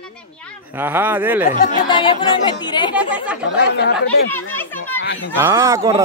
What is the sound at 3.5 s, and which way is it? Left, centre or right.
Speech, left.